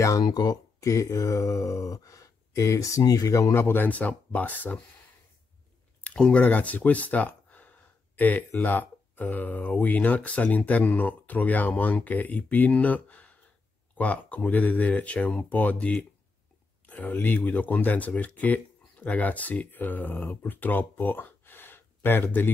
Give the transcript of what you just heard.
Bianco che significa una potenza bassa. Comunque ragazzi, questa è la Winax. All'interno troviamo anche i pin. Qua, come potete vedere, c'è un po' di liquido condensa perché ragazzi purtroppo perde.